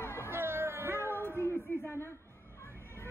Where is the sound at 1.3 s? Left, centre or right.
Right.